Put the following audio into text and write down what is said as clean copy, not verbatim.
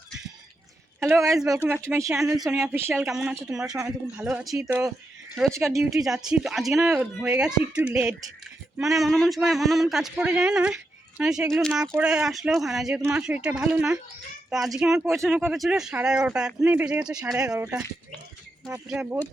Hello guys, welcome back to my channel Sony Official. কেমন আছো তোমরা সবাই? তো খুব ভালো আছি। তো রোজকার ডিউটি যাচ্ছি, তো আজকে না হয়ে গেছে একটু লেট। মানে এমন এমন সময় এমন এমন কাজ পড়ে যায় না, মানে সেগুলো না করে আসলেও হয় না, যেহেতু মার শরীরটা ভালো না। তো আজকে আমার পৌঁছানোর কথা ছিল 11:30, এখনই বেজে গেছে 11:30। বাপরে, বহুত।